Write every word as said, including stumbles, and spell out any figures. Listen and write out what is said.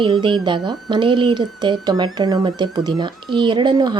ಇಲ್ಲದೇ ಇದ್ದಾಗ ಮನೆಯಲ್ಲಿ ಇರುತ್ತೆ ಟೊಮೆಟೊ ಹಣ್ಣು ಮತ್ತು ಪುದೀನ, ಈ ಎರಡನ್ನು.